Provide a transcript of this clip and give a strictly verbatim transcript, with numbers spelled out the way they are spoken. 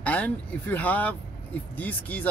And if you have, if these keys